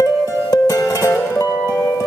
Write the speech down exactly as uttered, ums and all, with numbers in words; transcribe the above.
(no speech)